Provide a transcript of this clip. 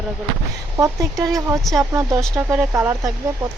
করে। প্রত্যেকটারই হচ্ছে আপনার 10টা করে কালার থাকবে।